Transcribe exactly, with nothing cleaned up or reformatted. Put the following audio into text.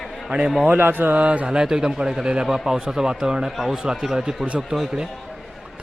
आणि माहोल आज अ, झाला आहे तो एकदम कडक झालेला आहे. बघा, पावसाचं वातावरण आहे, पाऊस रात्री कदाचित पडू शकतो इकडे.